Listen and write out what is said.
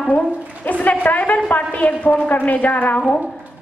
हूँ, इसलिए tribal party एक फॉर्म करने जा रहा हूँ।